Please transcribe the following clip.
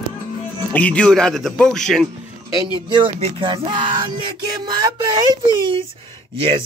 You do it out of devotion, and you do it because, oh, look at my babies. Yes.